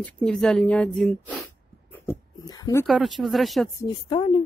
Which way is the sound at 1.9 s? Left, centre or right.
Centre.